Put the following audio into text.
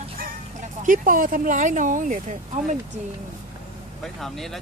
พี่ปอทำร้ายน้องเดี๋ยวเธอเอามันจริง ไปถามนี้แล้ว